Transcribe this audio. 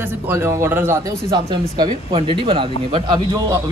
जैसे ऑर्डर्स आते हैं उस हिसाब से हम इसका भी क्वांटिटी बना देंगे। बट अभी जो।